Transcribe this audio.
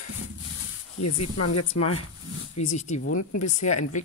Hier sieht man jetzt mal, wie sich die Wunden bisher entwickelt.